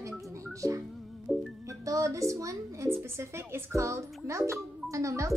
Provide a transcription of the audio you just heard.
Siya. Ito, this one in specific is called Melting.